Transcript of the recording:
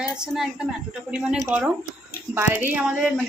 যাচ্ছে না একদম, এতটা পরিমাণে গরম। বাইরেই আমাদের মানে।